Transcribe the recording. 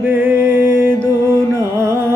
বেদনা।